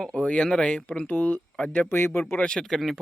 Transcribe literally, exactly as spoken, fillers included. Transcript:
येणार आहे, परंतु अद्यापही भरपूर शेतकऱ्यांनी.